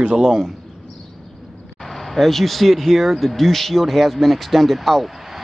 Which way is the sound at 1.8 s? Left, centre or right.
Centre.